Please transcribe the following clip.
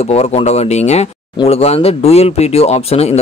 Power கொண்ட வண்டிங்க. உங்களுக்கு வந்து dual PTO option இந்த.